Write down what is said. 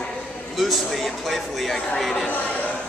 Loosely and playfully, I created.